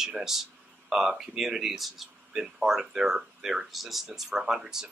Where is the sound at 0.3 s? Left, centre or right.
Centre.